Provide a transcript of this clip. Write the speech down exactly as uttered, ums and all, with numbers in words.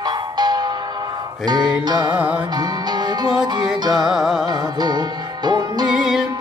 El año nuevo ha llegado con mil.